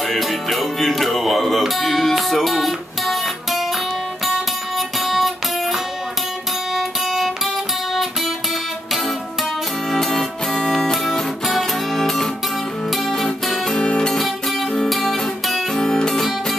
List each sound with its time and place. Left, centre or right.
0.1 s music: centre
4.7 s music: centre
9.8 s music: centre
13.7 s guitar: centre
14.9 s music: centre
15.7 s music: centre